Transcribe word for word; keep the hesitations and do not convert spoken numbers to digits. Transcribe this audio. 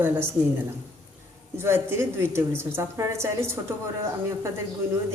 এলাচ নিয়ে নিলাম, জয়ত্রী দুই টেবিল চামচ। আপনারা চাইলে ছোটো বড় আমি আপনাদের গুনেও।